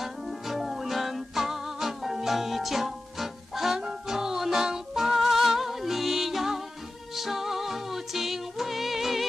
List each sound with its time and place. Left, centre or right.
0.0 s music: centre